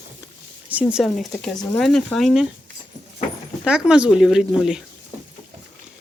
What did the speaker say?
Сінце в них таке зелене, файне. Так, мазулі в ріднулі.